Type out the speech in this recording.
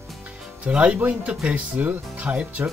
Driver interface type, 즉.